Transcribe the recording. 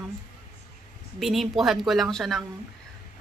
Binimpuhan ko lang siya ng